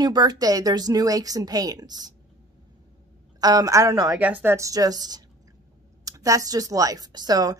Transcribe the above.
New birthday, there's new aches and pains. I don't know. I guess that's just life. So